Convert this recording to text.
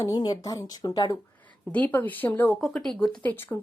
అని నిర్ధారించుకుంటాడు. దీప విషయంలో ఒక్కొక్కటి గుర్తు తెచ్చుకుంటూ.